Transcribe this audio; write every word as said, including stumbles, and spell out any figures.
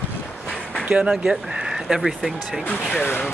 Gonna get everything taken care of.